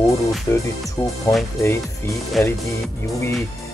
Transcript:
32.8 feet LED UV.